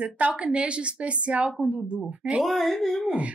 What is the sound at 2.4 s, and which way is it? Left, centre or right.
Speech, centre.